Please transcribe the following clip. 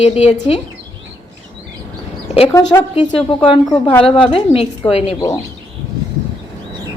দিয়েছি। এখন সব কিছু উপকরণ খুব ভালোভাবে মিক্স করে নিব।